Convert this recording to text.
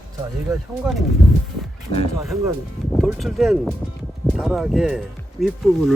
자, 여기가 현관입니다. 네. 자, 현관 돌출된 다락의 윗부분을.